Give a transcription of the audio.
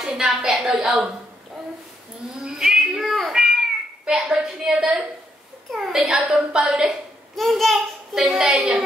ធីណាពាក់ដូចអូនពាក់ដូចគ្នាទៅទិញឲ្យកូនពៅទេទិញទេចឹង។